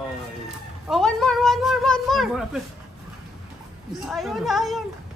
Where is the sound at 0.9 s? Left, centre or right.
Centre.